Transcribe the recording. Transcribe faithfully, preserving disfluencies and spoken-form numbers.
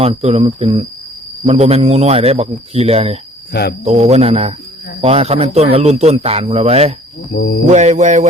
อนตัวแล้วมันเป็น มันบ่แม่นงูน้อยได้บักพีแลนี่ ครับ โตเพิ่นน่ะนะเพราะว่าเขาแม่นต้นกับรุ่นต้นตาลหมดแล้วไป โอ้ เว้ยเว้ย